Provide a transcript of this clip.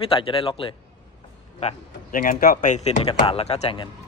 พี่ต่ายจะได้ล็อกเลย ไปอย่างนั้นก็ไปเซ็นเอกสารแล้วก็จ่ายเงิน